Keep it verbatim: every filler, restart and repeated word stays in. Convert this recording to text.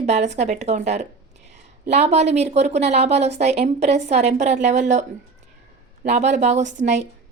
బ్యాలెన్స్గా పెట్టుకుంటారు. లాభాలు, మీరు కోరుకున్న లాభాలు వస్తాయి. Empress are emperor లెవెల్లో లాభాలు బాగా వస్తున్నాయి.